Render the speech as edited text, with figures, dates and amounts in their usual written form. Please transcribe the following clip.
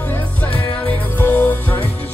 This sand in full drink.